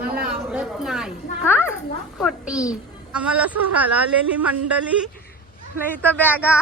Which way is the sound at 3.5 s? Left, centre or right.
Right.